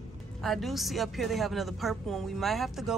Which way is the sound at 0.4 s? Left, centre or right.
Centre.